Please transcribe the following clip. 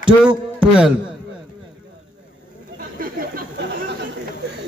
2-12.